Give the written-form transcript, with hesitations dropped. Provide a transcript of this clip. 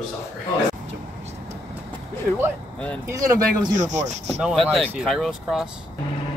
Soccer. Dude, what? And He's in a Bengals uniform. No one likes you. Kairos cross.